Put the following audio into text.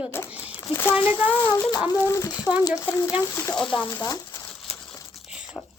Bir tane daha aldım ama onu şu an gösteremeyeceğim çünkü odamda.